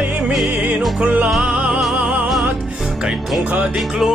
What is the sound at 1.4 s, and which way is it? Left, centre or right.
Music, right.